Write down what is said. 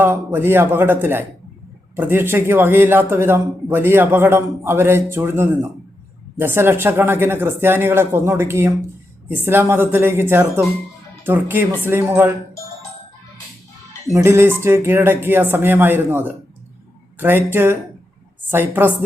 വലിയ അപകടത്തിലായി. പ്രതീക്ഷയ്ക്ക് വകയില്ലാത്ത വിധം വലിയ അപകടം അവരെ ചൂഴ്ന്നു നിന്നു. ദശലക്ഷക്കണക്കിന് ക്രിസ്ത്യാനികളെ കൊന്നൊടുക്കിയും ഇസ്ലാം മതത്തിലേക്ക് ചേർത്തും തുർക്കി മുസ്ലിമുകൾ മിഡിൽ ഈസ്റ്റ് കീഴടക്കിയ സമയമായിരുന്നു അത്. Crate, Cyprus.